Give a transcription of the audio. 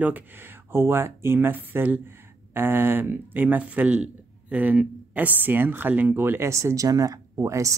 هو يمثل S ين، خلينا نقول S الجمع و S.